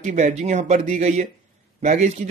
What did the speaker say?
की बैजिंग यहाँ पर दी गई है। बाकी इसकी।